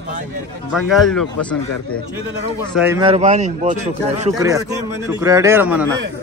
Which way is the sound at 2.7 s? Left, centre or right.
Centre.